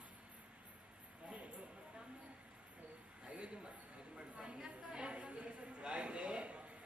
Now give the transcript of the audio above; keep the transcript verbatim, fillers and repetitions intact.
నైవేద్యం నైవేద్యం పెడతాం. గాయత్రి.